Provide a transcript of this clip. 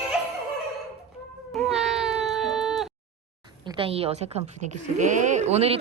일단 이 어색한 분위기 속에 오늘이.